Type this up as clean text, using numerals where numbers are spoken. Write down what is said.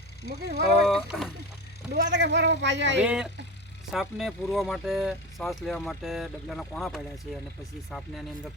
હવે સાપને પૂરવા માટે, શ્વાસ લેવા માટે ડબલાના કોણા પડ્યા છે અને પછી સાપને આની અંદર.